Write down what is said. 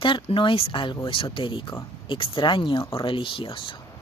No es algo esotérico, extraño o religioso.